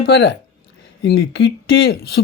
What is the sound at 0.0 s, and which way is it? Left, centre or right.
Speech, left.